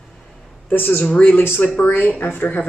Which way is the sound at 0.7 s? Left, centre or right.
Left.